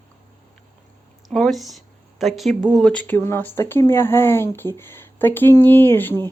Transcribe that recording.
Ось такі булочки у нас, такі м'ягенькі, такі ніжні.